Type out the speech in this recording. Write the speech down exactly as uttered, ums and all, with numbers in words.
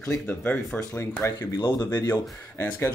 Click the very first link right here below the video and schedule.